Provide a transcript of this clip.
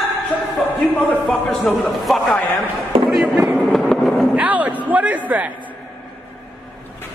Shut the fuck. You motherfuckers know who the fuck I am. What do you mean? Alex, what is that?